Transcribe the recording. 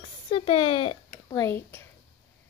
It's a bit like.